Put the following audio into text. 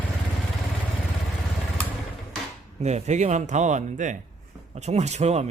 네, 배경을 한번 담아봤는데 정말 조용합니다.